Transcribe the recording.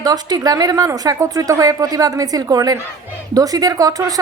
10টি গ্রামের মানুষ একত্রিত হয়ে প্রতিবাদ মিছিল করলেন। দোষীদের কঠোর।